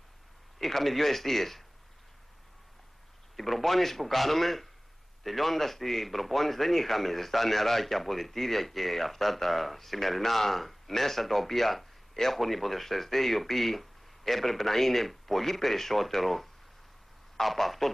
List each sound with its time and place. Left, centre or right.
0.6 s a man's voice: centre
3.3 s a man's voice: centre